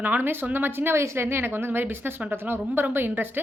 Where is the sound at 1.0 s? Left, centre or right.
Right.